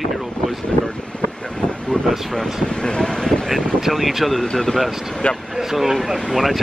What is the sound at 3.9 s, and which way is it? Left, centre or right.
Speech, centre.